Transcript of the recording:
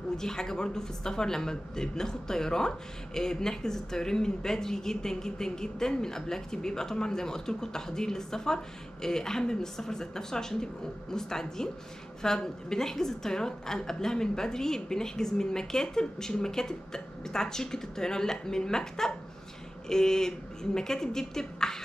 ودي حاجة برضو في السفر لما بناخد طيران، بنحجز الطيران من بدري جدا جدا جدا، من قبلها كتير. بيبقى طبعا زي ما قلت لكم التحضير للسفر اهم من السفر ذات نفسه عشان تبقوا مستعدين. فبنحجز الطيران قبلها من بدري، بنحجز من مكاتب، مش المكاتب بتاعت شركة الطيران، لا، من مكتب. المكاتب دي بتبقى.